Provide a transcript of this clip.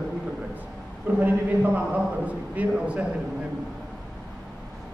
Clinical practice. دكتور حليمي بيه طبعا غطى جزء كبير أو سهل المهم.